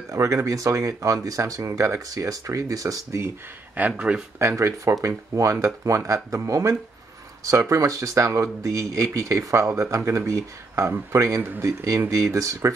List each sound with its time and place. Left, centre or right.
0.1 s speech: right
3.9 s speech: centre
4.4 s speech: right